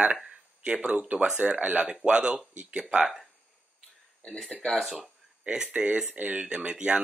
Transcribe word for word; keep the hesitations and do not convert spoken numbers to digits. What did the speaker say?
Qué producto va a ser el adecuado y qué pad. En este caso, este es el de mediano.